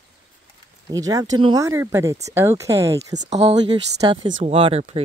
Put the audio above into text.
You dropped in water, but it's okay, because all your stuff is waterproof.